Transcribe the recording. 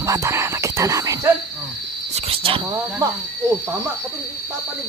Bata na nakita namin. Si Christian. Tama. Oh, tama. Katong papa ni.